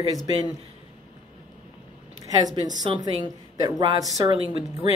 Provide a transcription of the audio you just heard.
Has been something that Rod Serling would grin.